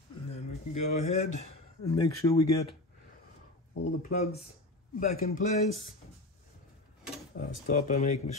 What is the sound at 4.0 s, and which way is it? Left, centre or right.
A man's voice, left.